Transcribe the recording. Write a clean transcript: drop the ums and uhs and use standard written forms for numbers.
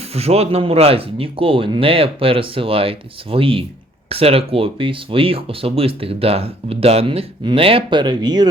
В жодному разі ніколи не пересилайте свої ксерокопії своїх особистих даних, не перевіривши.